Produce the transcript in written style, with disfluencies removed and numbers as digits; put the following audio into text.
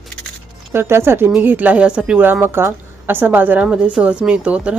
तर त्यासाठी मी घेतला आहे असा पिवळा मका, असा बाजारामध्ये सहज मिळतो. तर.